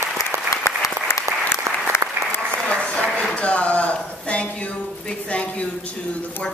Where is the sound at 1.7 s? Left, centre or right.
Right.